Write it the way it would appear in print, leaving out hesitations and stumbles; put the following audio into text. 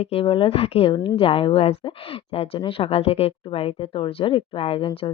কে বলো তো? কেউ জামাইবাবু আসবে, যার জন্য সকাল থেকে একটু বাড়িতে তোড়জোড়, একটু আয়োজন চলছে।